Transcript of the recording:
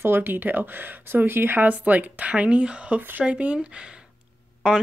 Full of detail. So he has like tiny hoof striping on.